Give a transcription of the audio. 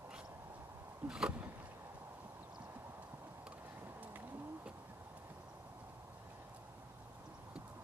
(no speech)